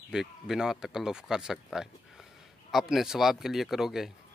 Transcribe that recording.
बिना तकल्लुफ़ कर सकता है। अपने सवाब के लिए करोगे।